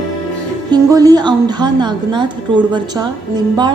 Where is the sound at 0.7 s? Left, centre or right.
Centre.